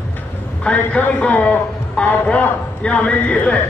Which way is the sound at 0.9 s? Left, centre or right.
Left.